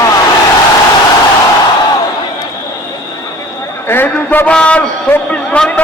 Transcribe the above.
এই সভার 24 ঘন্টা।